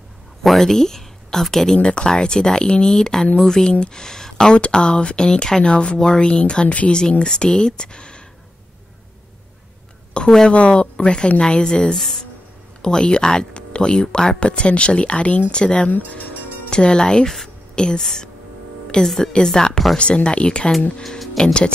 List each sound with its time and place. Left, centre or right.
0.4 s speech: centre
1.8 s speech: centre
10.1 s speech: centre